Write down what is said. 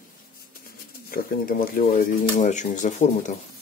Как они там отливают, я не знаю, что у них за формы там.